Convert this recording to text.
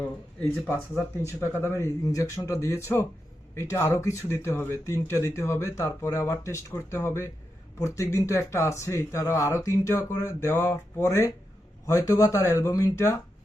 এই যে 5300 টাকা দামের ইঞ্জেকশনটা দিয়েছো, এটা আরও কিছু দিতে হবে, 3টা দিতে হবে, তারপরে আবার টেস্ট করতে হবে। প্রত্যেক দিন তো একটা আছেই, তারা আরও 3টা করে দেওয়ার পরে হয়তোবা তার অ্যালবুমিনটা।